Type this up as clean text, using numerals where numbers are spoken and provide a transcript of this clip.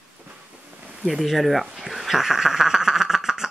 Il y a déjà le A.